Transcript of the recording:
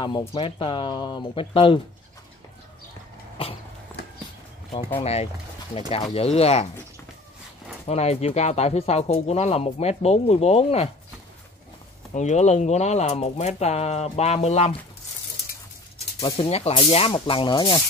1 mét 1 mét 4. Còn con này này cào dữ à. Con này chiều cao tại phía sau khu của nó là 1m44 nè. Còn giữa lưng của nó là 1m35. Và xin nhắc lại giá một lần nữa nha.